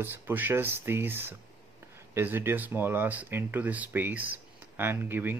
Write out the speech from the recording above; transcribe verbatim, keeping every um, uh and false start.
Pushes these deciduous molars into this space and giving.